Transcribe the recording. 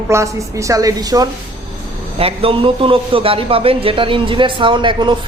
Plus special edition, একদম নতুনত্ব গাড়ি পাবেন, যেটার ইঞ্জিনের সাউন্ড এখনো।